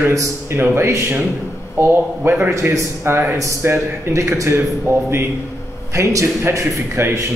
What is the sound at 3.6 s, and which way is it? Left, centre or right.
A man's voice, right.